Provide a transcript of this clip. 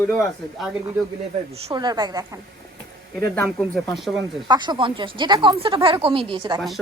ওটাও আছে, আগের ভিডিও গুলো পাইবো। শোল্ডার ব্যাগ দেখেন। এটার দাম কমছে 550। 550, যেটা কমছে ওটা ভাইরা কমিয়ে দিয়েছে দেখেন।